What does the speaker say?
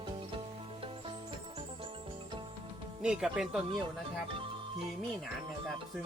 นี่ก็เป็นต้นงิ้วนะครับ ที่มีหนามนะครับซึ่ง